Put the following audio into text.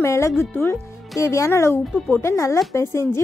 மிளகுத்தூள், தேவையான அளவு உப்பு போட்டு நல்லா பிசைஞ்சு.